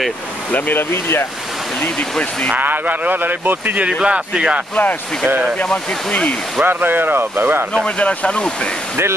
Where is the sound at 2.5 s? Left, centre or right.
Right.